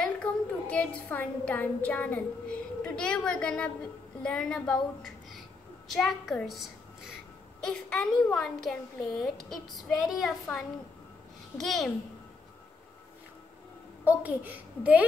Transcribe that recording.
Welcome to Kids Funtime channel. Today we're gonna learn about checkers. If anyone can play it, it's very a fun game. Okay, there